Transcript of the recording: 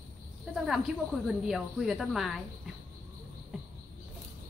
ไม่ต้องทำคลิปว่าคุยคนเดียว คุยกับต้นไม้